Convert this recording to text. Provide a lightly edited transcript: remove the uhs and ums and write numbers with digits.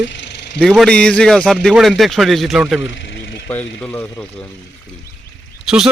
దిగుబడి ఈజీగా సార్, దిగుబడి ఎంత ఎక్స్పెక్ట్ చేసి ఇట్లా ఉంటే మీరు? ఇది 35 క్వింటాల వస్తుంది. చూస్తారు.